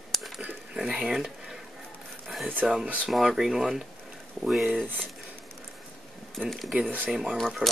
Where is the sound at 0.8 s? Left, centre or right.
Centre.